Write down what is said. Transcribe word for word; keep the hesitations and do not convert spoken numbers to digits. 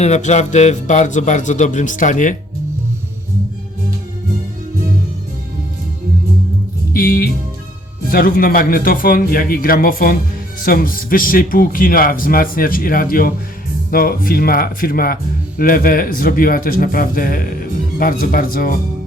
Naprawdę w bardzo, bardzo dobrym stanie. I zarówno magnetofon, jak i gramofon są z wyższej półki, no a wzmacniacz i radio, no firma, firma Loewe zrobiła też naprawdę bardzo, bardzo.